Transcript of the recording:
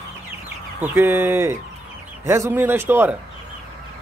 Porque, resumindo a história,